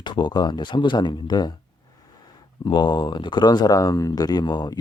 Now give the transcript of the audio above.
유튜버가 이제 선교사님인데 뭐 이제 그런 사람들이 뭐.